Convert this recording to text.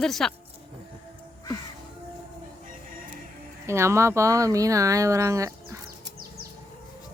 வந்துருச்சான். எங்கள் அம்மா அப்பாவும் மீன் ஆய வராங்க.